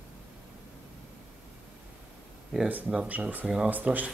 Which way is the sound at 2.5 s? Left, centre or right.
Centre.